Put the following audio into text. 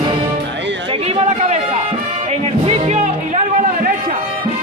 Seguimos la cabeza. En el sitio y largo a la derecha.